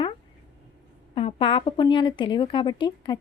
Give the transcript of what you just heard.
పాపపుణ్యాలు తెలియవు కాబట్టి.